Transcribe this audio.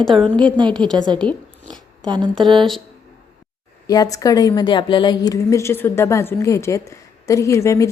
तळून घेत नाही ठेच्यासाठी. त्यानंतर याच कढईमध्ये आपल्याला हिरवी मिरचीसुद्धा भाजून घ्यायची आहेत. तर हिरव्या मिरची.